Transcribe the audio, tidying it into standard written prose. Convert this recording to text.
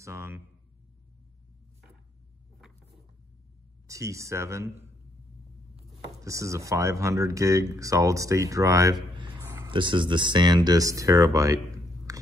Samsung T7. This is a 500 gig solid state drive. This is the SanDisk terabyte.